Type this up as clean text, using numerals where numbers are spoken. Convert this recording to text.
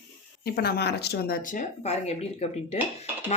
இப்போ நம்ம அரைச்சிட்டு வந்தாச்சு. பாருங்கள் எப்படி இருக்குது அப்படின்ட்டு.